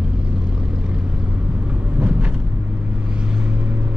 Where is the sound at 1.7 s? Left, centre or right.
Right.